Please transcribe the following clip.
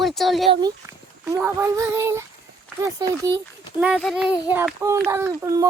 वर चाललो आम्ही मोबाईल बघायला कसं आहे ती, नाहीतर ह्या पळून आलो पण.